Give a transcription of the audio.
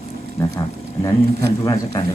นะครับอันนั้นท่านผู้ว่าราชการ